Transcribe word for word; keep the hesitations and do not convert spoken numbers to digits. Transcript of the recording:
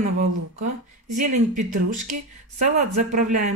Лука, зелень петрушки. Салат заправляем.